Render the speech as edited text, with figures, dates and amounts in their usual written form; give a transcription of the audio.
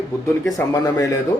బుద్ధునికి సంబంధమే లేదు.